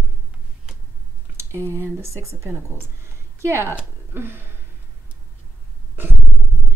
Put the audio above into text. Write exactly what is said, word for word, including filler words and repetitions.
And the Six of Pentacles. Yeah.